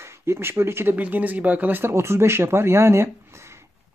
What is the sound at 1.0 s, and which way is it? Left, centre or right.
Speech, right.